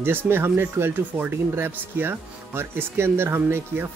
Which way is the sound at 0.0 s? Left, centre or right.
Right.